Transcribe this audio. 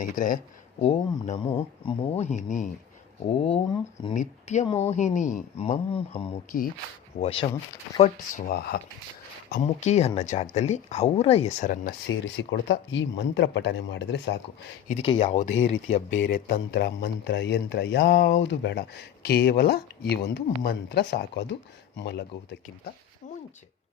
ಸ್ನೇಹಿತರೆ, ಓಂ ನಮೋ ಮೋಹಿನಿ, ಓಂ ನಿತ್ಯ ಮೋಹಿನಿ ಮಂ ಅಮ್ಮುಖಿ ವಶಂ ಫಟ್ ಸ್ವಾಹ. ಅಮ್ಮುಖಿ ಅನ್ನೋ ಜಾಗದಲ್ಲಿ ಅವರ ಹೆಸರನ್ನು ಸೇರಿಸಿಕೊಳ್ತಾ ಈ ಮಂತ್ರ ಪಠನೆ ಮಾಡಿದ್ರೆ ಸಾಕು. ಇದಕ್ಕೆ ಯಾವುದೇ ರೀತಿಯ ಬೇರೆ ತಂತ್ರ ಮಂತ್ರ ಯಂತ್ರ ಯಾವುದು ಬೇಡ, ಕೇವಲ ಈ ಒಂದು ಮಂತ್ರ ಸಾಕು. ಅದು ಮಲಗುವುದಕ್ಕಿಂತ ಮುಂಚೆ.